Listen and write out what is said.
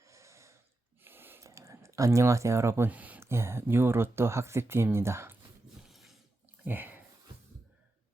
안녕하세요 여러분. 예, 뉴로또 학습지입니다. 예.